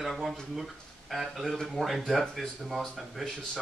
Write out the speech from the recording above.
That I want to look at a little bit more in depth is the most ambitious.